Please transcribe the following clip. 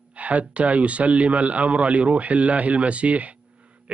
حتى يسلم الأمر لروح الله المسيح.